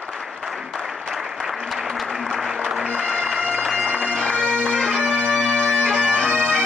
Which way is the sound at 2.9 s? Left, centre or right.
Left.